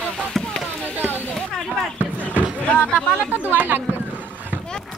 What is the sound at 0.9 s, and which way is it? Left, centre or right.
Speech, right.